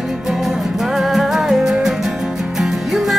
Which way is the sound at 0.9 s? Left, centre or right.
Centre.